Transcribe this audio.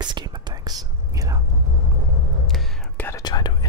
Scheme of things, you know. Gotta try to.